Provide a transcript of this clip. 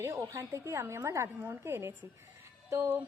ওখান থেকেই আমি আমার রাধামোহনকে এনেছি। তো।